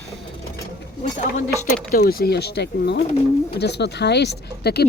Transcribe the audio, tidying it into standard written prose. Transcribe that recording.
Muss aber in die Steckdose hier stecken, ne? Und das wird heiß. Da gibt